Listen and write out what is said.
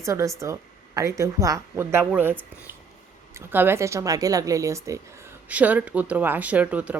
नसतं आणि तेव्हा मुद्दामुळंच काव्या त्याच्या मागे लागलेली असते, शर्ट उतरवा, शर्ट उतरवा.